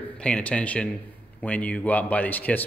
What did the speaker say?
Paying attention when you go out and buy these kits.